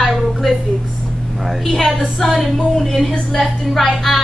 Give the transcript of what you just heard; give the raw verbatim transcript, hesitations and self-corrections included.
Hieroglyphics. Right. He had the sun and moon in his left and right eye.